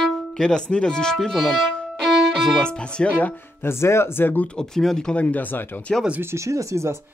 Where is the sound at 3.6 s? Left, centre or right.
Left.